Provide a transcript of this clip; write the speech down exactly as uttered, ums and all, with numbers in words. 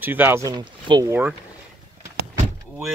two thousand four. With